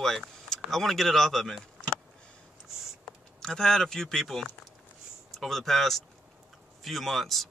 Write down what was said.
Anyway, I want to get it off of me. I've had a few people over the past few months.